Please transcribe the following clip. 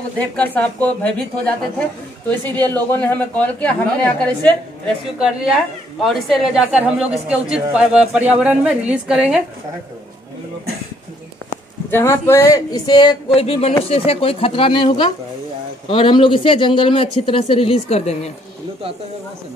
देखकर सांप को भयभीत हो जाते थे, तो इसीलिए लोगों ने हमें कॉल किया, हमने आकर इसे रेस्क्यू कर लिया है और इसे ले जाकर हम लोग इसके उचित पर्यावरण में रिलीज करेंगे, जहां पे इसे कोई भी मनुष्य से कोई खतरा नहीं होगा और हम लोग इसे जंगल में अच्छी तरह से रिलीज कर देंगे।